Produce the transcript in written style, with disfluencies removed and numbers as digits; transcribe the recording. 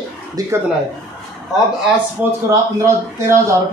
दिक्कत ना आए। आप आज सपोज करो आप 15-13 हज़ार।